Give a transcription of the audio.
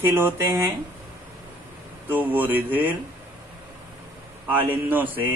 शिथिल होते हैं तो वो रुधिर आलिंदों से